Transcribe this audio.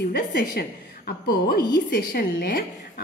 Session. അപ്പോൾ ഈ സെഷനിലെ